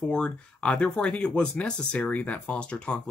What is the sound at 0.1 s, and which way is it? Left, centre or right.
Speech, centre.